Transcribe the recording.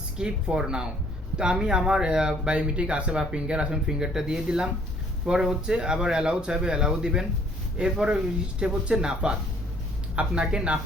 Skip for now. তো আমি আমার বায়োমেট্রিক আছে বা ফিঙ্গার আছে, আমি ফিঙ্গারটা দিয়ে দিলাম। পরে হচ্ছে আবার অ্যালাউ চাইবে, অ্যালাউ দিবেন। এরপরে স্টেপ হচ্ছে নাফাত। আপনাকে।